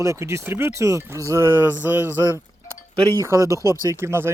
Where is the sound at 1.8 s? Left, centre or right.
Right.